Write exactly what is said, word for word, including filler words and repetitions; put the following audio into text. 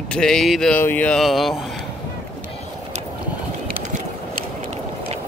Potato, y'all.